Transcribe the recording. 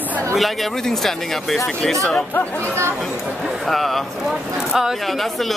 We like everything standing up, basically. So, yeah, that's the look.